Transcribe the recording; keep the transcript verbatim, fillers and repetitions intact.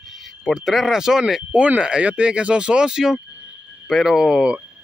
Por tres razones. Una, ellos tienen que ser socios, pero